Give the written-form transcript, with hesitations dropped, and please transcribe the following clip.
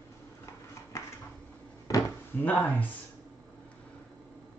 Nice.